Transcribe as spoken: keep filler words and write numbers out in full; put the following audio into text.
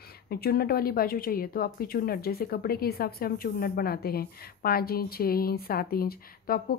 चुन्नट वाली बाजू चाहिए तो आपकी चुन्नट जैसे कपड़े के हिसाब से हम चुन्नट बनाते हैं, पाँच इंच, छः इंच, सात इंच, तो आपको।